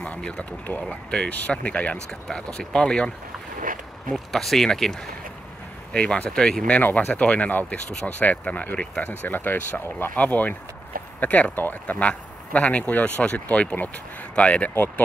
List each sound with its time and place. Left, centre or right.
0.0 s speech: centre
2.0 s speech: centre
4.1 s speech: centre
5.9 s speech: centre
6.8 s speech: left